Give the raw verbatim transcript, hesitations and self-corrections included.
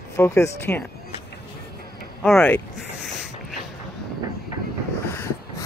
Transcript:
Focus can't. Alright.